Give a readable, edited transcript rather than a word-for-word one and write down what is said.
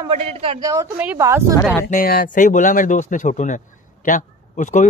Number delete कर दे। और तू मेरी बात सुन। अरे हटने यार, सही बोला मेरे दोस्त ने, छोटू ने। क्या उसको भी।